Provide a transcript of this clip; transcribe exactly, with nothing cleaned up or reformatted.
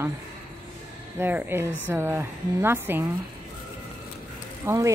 There is uh, nothing. Only